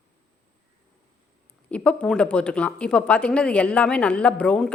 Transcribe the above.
இப்போ பூண்டை போட்டுக்கலாம். இப்போ பார்த்திங்கன்னா இது எல்லாமே நல்லா ப்ரௌன்.